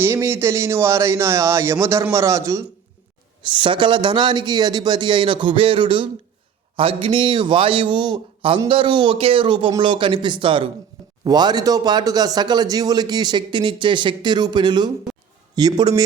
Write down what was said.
ఏమీ తెలియని వారైన ఆ యమధర్మరాజు, సకల ధనానికి అధిపతి అయిన కుబేరుడు, అగ్ని, వాయువు అందరూ ఒకే రూపంలో కనిపిస్తారు. వారితో పాటుగా సకల జీవులకి శక్తినిచ్చే శక్తి రూపిణులు. ఇప్పుడు.